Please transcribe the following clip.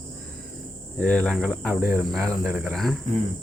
7 அங்குலம் அப்படியே மேலேருந்து எடுக்கிறேன்.